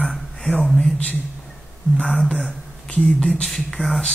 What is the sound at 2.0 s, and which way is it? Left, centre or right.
Speech, centre.